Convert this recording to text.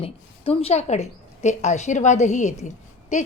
तुमच्याकडे ते आशीर्वादही येतील. ते.